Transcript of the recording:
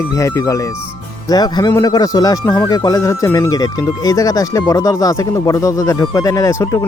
VIP college. যাই হোক, আমি মনে করে চলে আসলো আমাকে কলেজ হচ্ছে মেন গেটে, কিন্তু এই জায়গাতে আসলে বড় দরজা আছে, কিন্তু বড় দরজাতে ঢুকতে দেয় না, ছোট্ট।